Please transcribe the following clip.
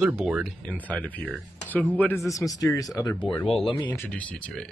Other board inside of here. So what is this mysterious other board? Well, let me introduce you to it.